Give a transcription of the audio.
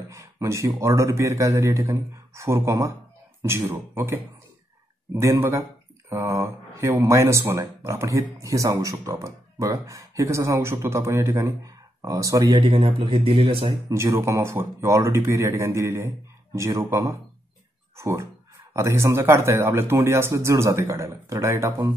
म्हणजे ही order pair काय झाली या ठिकाणी? 4, 0. Okay, then बघा, हे -1 आहे. आपण हे सांगू शकतो आपण. बघा, हे कसं सांगू शकतो आपण या ठिकाणी? सॉरी, या ठिकाणी आपल्याला हे दिलेलंच आहे 0, 4. हे ऑलरेडी पेअर या ठिकाणी दिलेली आहे 0, 4. आता हे समजा काढताय, आपल्या तोंडी असलं जड जाते काढायला, तर डायरेक्ट आपण.